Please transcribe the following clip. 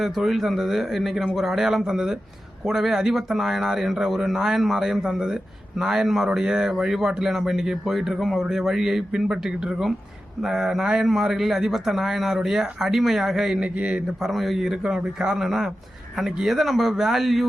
தொழில் தந்தது, இன்றைக்கி நமக்கு ஒரு அடையாளம் தந்தது. கூடவே அதிபத்த நாயனார் என்ற ஒரு நாயன்மாரையும் தந்தது. நாயன்மாருடைய வழிபாட்டில் நம்ம இன்றைக்கி போயிட்டுருக்கோம். அவருடைய வழியை பின்பற்றிக்கிட்டு இருக்கோம். நாயன்மார்களில் அதிபத்த நாயனாருடைய அடிமையாக இன்றைக்கி இந்த பரமயோகி இருக்கிறோம். அப்படி காரணம்னா, அன்றைக்கி எதை நம்ம வேல்யூ